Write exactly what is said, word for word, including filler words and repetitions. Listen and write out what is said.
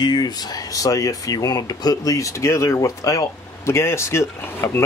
Use, say if you wanted to put these together without the gasket. I've